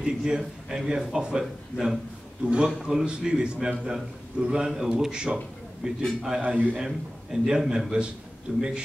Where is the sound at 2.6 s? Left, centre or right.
Centre.